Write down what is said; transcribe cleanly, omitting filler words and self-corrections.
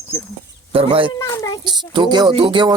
તાર ભાઈ, તું કેવો?